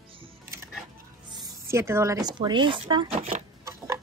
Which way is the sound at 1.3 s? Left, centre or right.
Centre.